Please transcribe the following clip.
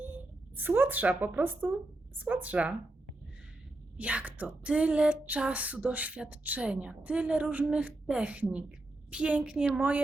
Słodsza, po prostu słodsza. Jak to? Tyle czasu doświadczenia, tyle różnych technik. Pięknie moje.